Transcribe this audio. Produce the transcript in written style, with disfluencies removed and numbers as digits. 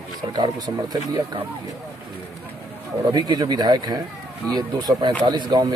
सरकार को समर्थन दिया, काम किया। और अभी के जो विधायक हैं ये 245 गांव में।